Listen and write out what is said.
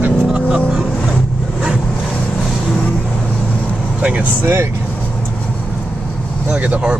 Thing is sick. Now I get the heart.